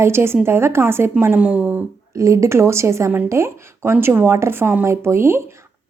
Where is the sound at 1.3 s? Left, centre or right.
Centre.